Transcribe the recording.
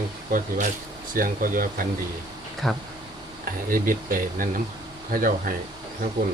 ก็สิว่าเสียงก็สิว่าฝันดี ครับ ให้ไอ้บิดไปนั่นนำเขาเจ้าให้ทั้งคุณ